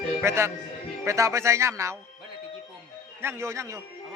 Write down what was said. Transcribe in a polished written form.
ไปตาไปใส่ย่ำหนาว เบิดเลยติกี่ปุ่ม ยังอยู่ยังอยู่ เอาม